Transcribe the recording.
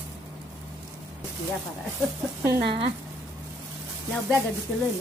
না। না, ব্যাগের ভিতরে।